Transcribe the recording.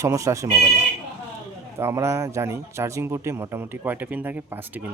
সমস্যা আসে মোবাইলে। তো আমরা জানি চার্জিং বোর্ডে মোটামুটি কয়টা পিন থাকে? 5টি পিন।